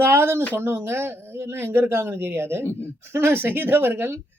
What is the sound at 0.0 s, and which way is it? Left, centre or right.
Speech, right.